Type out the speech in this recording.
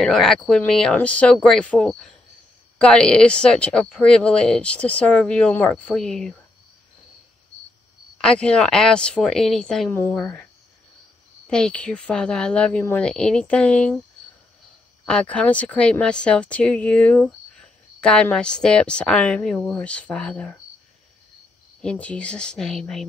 Interact with me. I'm so grateful. God, it is such a privilege to serve you and work for you. I cannot ask for anything more. Thank you, Father. I love you more than anything. I consecrate myself to you. Guide my steps. I am yours, Father. In Jesus' name, amen.